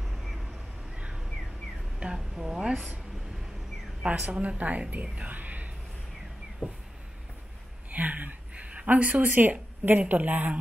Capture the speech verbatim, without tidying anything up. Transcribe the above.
Tapos, pasok na tayo dito. Yan. Ang susi, ganito lang.